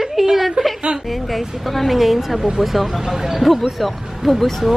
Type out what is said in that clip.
Ayan guys, dito kami ngayon sa Bubusok. Bubusok. Bubusok.